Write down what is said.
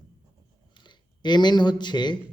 M N হচ্ছে।